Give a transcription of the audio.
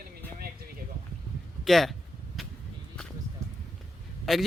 কে?